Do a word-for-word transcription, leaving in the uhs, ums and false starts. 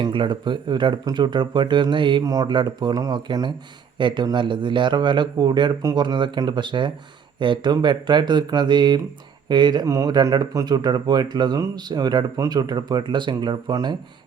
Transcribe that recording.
Single അടുപ്പ്, ഒരടുപ്പും ചൂട്ടടുപ്പുമായിട്ട് വരുന്ന ഈ മോഡൽ അടുപ്പുകളും ഒക്കെയാണ് ഏറ്റവും നല്ലത്. ഇതിലേറെ വില കൂടിയ അടുപ്പും കുറഞ്ഞതൊക്കെ ഉണ്ട്. പക്ഷേ ഏറ്റവും ബെറ്ററായിട്ട് നിൽക്കുന്നത് ഈ ഈ രണ്ടടുപ്പും ചൂട്ടടുപ്പുമായിട്ടുള്ളതും ഒരടുപ്പും ചൂട്ടടുപ്പുമായിട്ടുള്ള സിംഗിൾ അടുപ്പുമാണ്.